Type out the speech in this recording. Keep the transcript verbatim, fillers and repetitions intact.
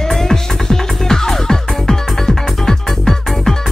(no speech)